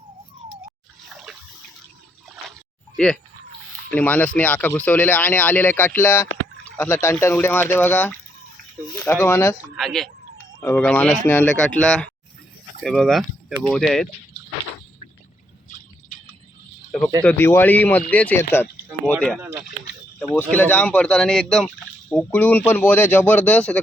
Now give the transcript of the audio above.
ये आणि मानसने आखा घुसवलेला आहे आणि आलेला आहे काटला. असला टनटन उड्या मारते बघा. दाखव मानस. आगे. हा बघा, मानसने आणले काटला. हे बघा, त्या बोध्या आहेत. ते फक्त दिवाळीमध्येच येतात बोध्या. त्या बोसकीला जाम पडतात आणि एकदम उकळून पण बोध्या जबरदस्त.